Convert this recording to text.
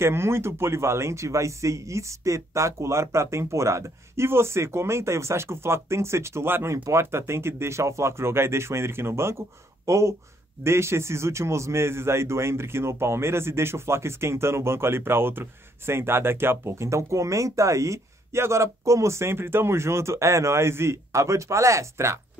É muito polivalente e vai ser espetacular para a temporada. E você, comenta aí, você acha que o Flaco tem que ser titular? Não importa, tem que deixar o Flaco jogar e deixa o Endrick no banco? Ou deixa esses últimos meses aí do Endrick no Palmeiras e deixa o Flaco esquentando o banco ali para outro sentar daqui a pouco? Então comenta aí. E agora, como sempre, tamo junto, é nóis e avante palestra!